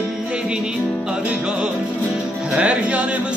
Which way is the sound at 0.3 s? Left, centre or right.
Centre.